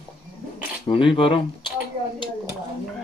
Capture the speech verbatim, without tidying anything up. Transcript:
क्यों नहीं पा रहा हूँ।